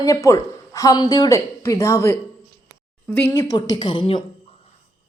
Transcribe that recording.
പറഞ്ഞപ്പോൾ ഹംദയുടെ പിതാവ് വിങ്ങിപ്പൊട്ടിക്കരഞ്ഞു.